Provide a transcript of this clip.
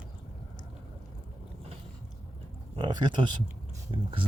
Afiyet olsun. Benim kızım.